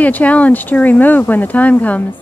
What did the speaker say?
A challenge to remove when the time comes.